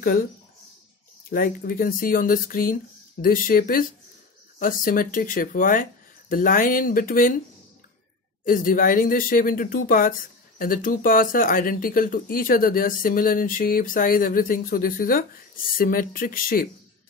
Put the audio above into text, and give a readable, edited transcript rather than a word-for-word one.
Like we can see on the screen, this shape is a symmetric shape. Why? The line in between is dividing this shape into two parts, and the two parts are identical to each other. They are similar in shape, size, everything. So this is a symmetric shape.